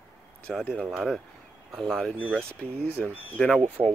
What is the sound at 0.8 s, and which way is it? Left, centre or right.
Speech, centre.